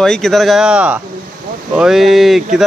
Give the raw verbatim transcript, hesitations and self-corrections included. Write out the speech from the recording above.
भाई किधर गया? ओए किधर?